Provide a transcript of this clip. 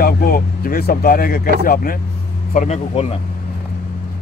आपको जावेद साहब बता रहे हैं कि कैसे आपने फर्मे को खोलना है।